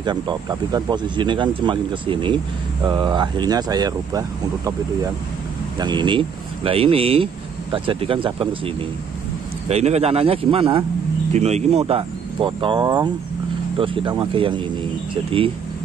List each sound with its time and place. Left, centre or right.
0.0 s speech: centre
9.7 s speech: right